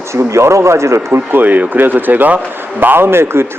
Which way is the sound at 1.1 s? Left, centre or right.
Right.